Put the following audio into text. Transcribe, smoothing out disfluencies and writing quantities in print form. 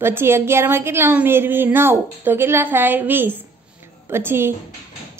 પછી 11માં કેટલા ઉમેરવી? 9, તો કેટલા થાય? 20. પછી.